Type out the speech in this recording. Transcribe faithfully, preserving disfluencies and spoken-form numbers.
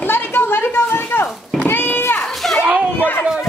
Let it go, let it go, let it go. Yeah, yeah, yeah. Oh my God.